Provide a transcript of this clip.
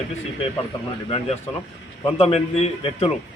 CPI party తరఫున demand చేస్తున్నాం. కొంతమంది వ్యక్తులు.